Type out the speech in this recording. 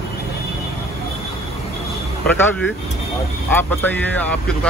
प्रकाश जी, आप बताइए आपकी दुकान।